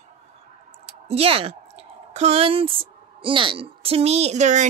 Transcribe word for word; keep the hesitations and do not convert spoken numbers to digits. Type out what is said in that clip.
Yeah. Cons, none. To me, there are